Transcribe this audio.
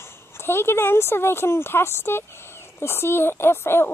Take it in so they can test it to see if it